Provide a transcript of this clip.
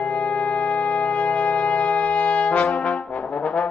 (no speech)